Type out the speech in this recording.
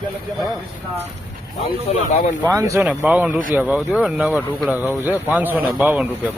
552 રૂપિયા ભાવ થયો. નવા ટુકડા ઘઉં છે, 552 રૂપિયા.